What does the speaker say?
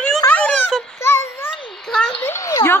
Diyorum sana. Kandırmıyor. Ya.